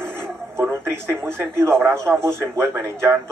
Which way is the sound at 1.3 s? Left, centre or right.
Right.